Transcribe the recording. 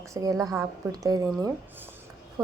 ಬಾಕ್ಸ್ಗೆಲ್ಲ ಹಾಕ್ಬಿಡ್ತಾಯಿದ್ದೀನಿ.